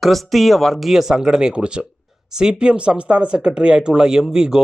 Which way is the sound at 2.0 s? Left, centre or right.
Centre.